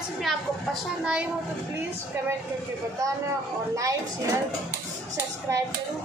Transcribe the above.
Recipe आपको पसंद आई हो तो प्लीज़ कमेंट करके बताना और like share subscribe जरूर।